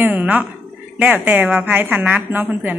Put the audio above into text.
ໜຶ່ງເນາະ ແລ້ວແຕ່ວ່າໃຜຖະໜັດເນາະເພື່ອນໆ.